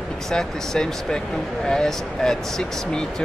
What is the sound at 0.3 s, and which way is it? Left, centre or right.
Speech, centre.